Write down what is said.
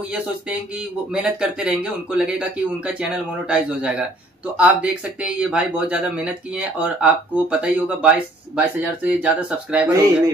ये सोचते हैं कि वो मेहनत करते रहेंगे, उनको लगेगा कि उनका चैनल मोनेटाइज हो जाएगा। तो आप देख सकते हैं ये भाई बहुत ज्यादा मेहनत की है और आपको पता ही होगा 22,000 से ज्यादा सब्सक्राइबर हो गए।